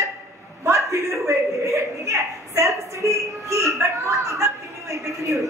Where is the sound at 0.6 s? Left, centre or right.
Right.